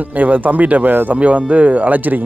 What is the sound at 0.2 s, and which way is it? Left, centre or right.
Speech, right.